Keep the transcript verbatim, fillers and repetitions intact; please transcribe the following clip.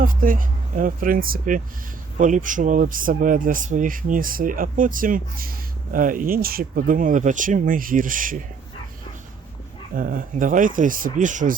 Е, В принципі, поліпшували б себе для своїх місій, а потім е, інші подумали б, а чим ми гірші. Е, Давайте і собі щось.